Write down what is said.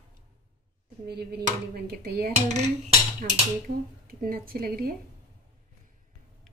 तो मेरी बिरयानी बनके तैयार हो गई। आप देखो कितनी अच्छी लग रही है।